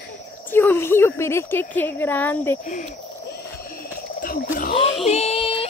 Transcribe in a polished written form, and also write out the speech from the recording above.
Dios mío, pero es que qué grande. ¡Está grande!